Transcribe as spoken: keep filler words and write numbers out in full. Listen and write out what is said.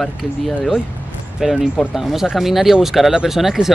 Parque el día de hoy, pero no importa, vamos a caminar y a buscar a la persona que se